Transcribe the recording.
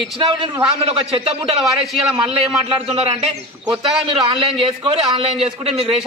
ఇచ్చిన ఫామ్లో ఒక చెత్త బుట్టలు వారేసి ఇలా మళ్ళీ ఏం మాట్లాడుతున్నారు అంటే కొత్తగా మీరు ఆన్లైన్ చేసుకోరు, ఆన్లైన్ చేసుకుంటే మీకు రేషన్.